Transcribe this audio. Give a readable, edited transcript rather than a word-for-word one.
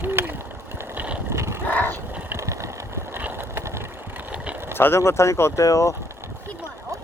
자전거 타니까 어때요? 기분.